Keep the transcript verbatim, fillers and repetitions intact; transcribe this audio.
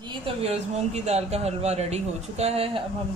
जी तो व्यूअर्स, मूंग की दाल का हलवा रेडी हो चुका है। अब हम।